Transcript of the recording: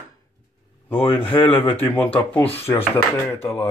Noin helvetin monta pussia sitä teetä.